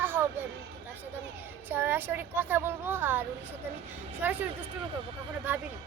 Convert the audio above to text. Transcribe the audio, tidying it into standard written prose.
হবে, এমনকি তার সাথে আমি সরাসরি কথা বলবো আর উনির সাথে আমি সরাসরি দুষ্টুমি করবো, কখনো ভাবিনি।